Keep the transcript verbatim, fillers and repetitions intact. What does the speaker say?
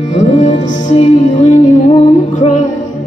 Over the sea when you wanna cry.